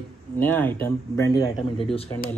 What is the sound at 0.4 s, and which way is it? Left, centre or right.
A man's voice, centre.